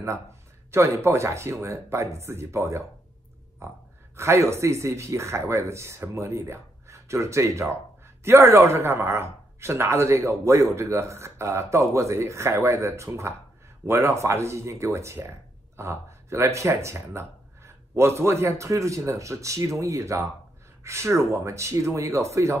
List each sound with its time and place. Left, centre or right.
0.7 s speech: right